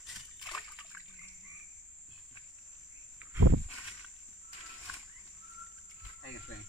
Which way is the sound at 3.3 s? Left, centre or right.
Right.